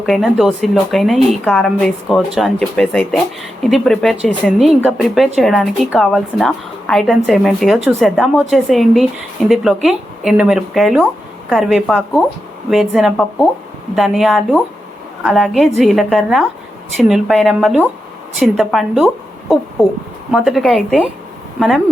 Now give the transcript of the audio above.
దోశల్లోకైనా ఈ కారం వేసుకోవచ్చు అని చెప్పేసి అయితే ఇది ప్రిపేర్ చేసింది. ఇంకా ప్రిపేర్ చేయడానికి కావాల్సిన ఐటమ్స్ ఏమేంటియో చూసేద్దాం, వచ్చేసేయండి. ఇందులోకి ఎండుమిరపకాయలు, కరివేపాకు, వేరుశనగపప్పు, ధనియాలు, అలాగే జీలకర్ర, చిన్నులపాయ రెమ్మలు, చింతపండు, ఉప్పు. మొదటగా అయితే మనం